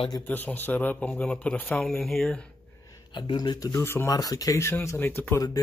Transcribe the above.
I get this one set up. I'm gonna put a fountain in here. I do need to do some modifications. I need to put a